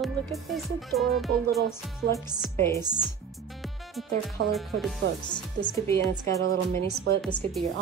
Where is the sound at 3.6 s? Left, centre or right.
Centre.